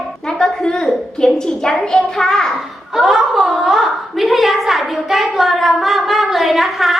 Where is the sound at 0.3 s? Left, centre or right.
Centre.